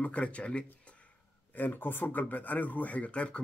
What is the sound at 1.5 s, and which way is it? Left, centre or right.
Speech, left.